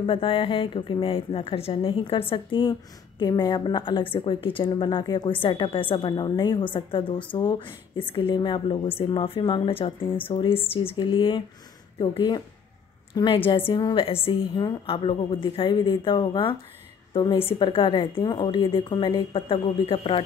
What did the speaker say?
बताया है, क्योंकि मैं इतना खर्चा नहीं कर सकती कि मैं अपना अलग से कोई किचन बना के या कोई सेटअप ऐसा बनाऊँ, नहीं हो सकता दोस्तों। इसके लिए मैं आप लोगों से माफ़ी मांगना चाहती हूँ, सॉरी इस चीज़ के लिए, क्योंकि मैं जैसी हूँ वैसी ही हूँ, आप लोगों को दिखाई भी देता होगा, तो मैं इसी प्रकार रहती हूँ। और ये देखो मैंने एक पत्ता गोभी का पराठा।